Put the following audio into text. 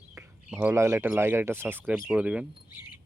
ভালো লাগলে একটা লাইক আর একটা সাবস্ক্রাইব করে দেবেন।